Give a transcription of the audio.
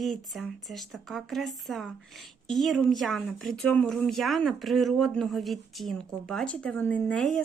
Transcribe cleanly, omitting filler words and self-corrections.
Дивіться, це ж така краса. І рум'яна, при цьому рум'яна природного відтінку. Бачите, вони не